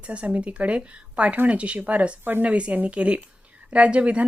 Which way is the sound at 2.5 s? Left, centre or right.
Right.